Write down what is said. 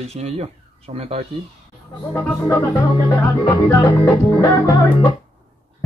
Aí, ó. Deixa eu aumentar aqui.